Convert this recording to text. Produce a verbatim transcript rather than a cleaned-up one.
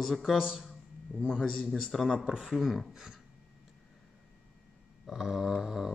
Заказ в магазине «Страна парфюма». А,